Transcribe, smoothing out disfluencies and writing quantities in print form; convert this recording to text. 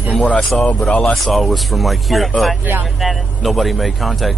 From what I saw, but all I saw was from like here up. Yeah. Nobody made contact.